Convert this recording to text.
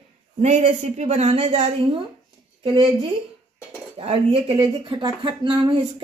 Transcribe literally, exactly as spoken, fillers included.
नई रेसिपी बनाने जा रही हूँ, कलेजी। और ये कलेजी खटाखट नाम है इसका।